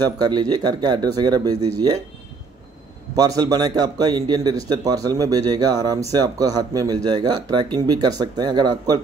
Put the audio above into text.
आप कर लीजिए, करके एड्रेस वगैरह भेज दीजिए। पार्सल बना के आपका Indian registered parcel में भेजेगा, आराम से आपका हाथ में मिल जाएगा। ट्रैकिंग भी कर सकते हैं। अगर आपको।